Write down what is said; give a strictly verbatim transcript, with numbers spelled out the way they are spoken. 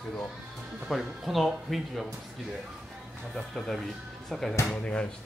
けど、やっぱりこの雰囲気が僕好きで、また再び酒井さんにお願いして。